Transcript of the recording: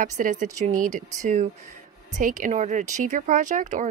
It is that you need to take in order to achieve your project or